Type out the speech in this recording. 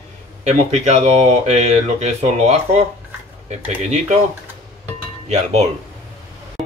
Hemos picado lo que son los ajos en pequeñitos y al bol.